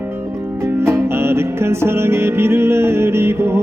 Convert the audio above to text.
아득한 사랑의 비를 내리고.